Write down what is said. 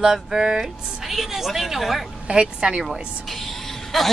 Lovebirds. How do you get this thing to work? I hate the sound of your voice.